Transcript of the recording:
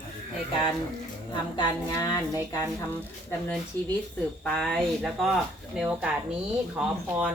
ในการทำการงานในการทำดำเนินชีวิตสืบไป แล้วก็ในโอกาสนี้ขอพร